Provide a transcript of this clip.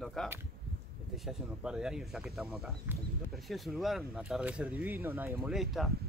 Acá, ya hace unos par de años ya que estamos acá. Precioso lugar, un atardecer divino, nadie molesta.